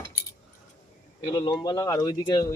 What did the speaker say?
এগুলো লম্বা লাউ, আর ওইদিকে।